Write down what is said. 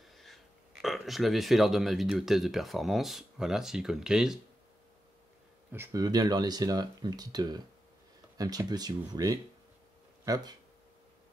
Je l'avais fait lors de ma vidéo test de performance. Voilà, silicone case. Je peux bien leur laisser là un petit peu si vous voulez. Hop.